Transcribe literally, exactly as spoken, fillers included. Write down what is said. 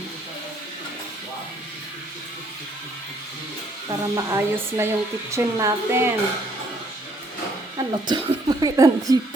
Para maayos na yung kitchen natin. Ano to? Bakit andito?